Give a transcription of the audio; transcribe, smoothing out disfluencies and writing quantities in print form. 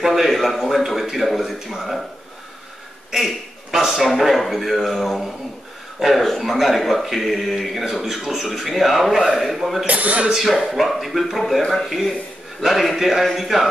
Qual è l'argomento che tira quella settimana? E basta un blog o magari qualche, che ne so, discorso di fine aula e il Movimento 5 Stelle si occupa di quel problema che la rete ha indicato.